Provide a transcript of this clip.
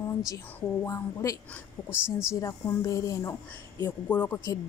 Bulungi owangule okusinziira ku mbeera eno ekugolokokedde.